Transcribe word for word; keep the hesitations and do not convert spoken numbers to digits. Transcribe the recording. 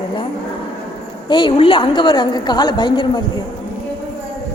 ஏய், உள்ளே அங்கே வர, அங்கே காலை பயங்கரமாக இருக்குது.